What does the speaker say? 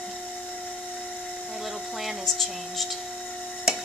My little plan has changed.